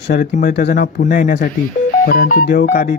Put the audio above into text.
शर्यतीमध्ये त्याचं नाव पुन्हा येण्यासाठी. परंतु देव.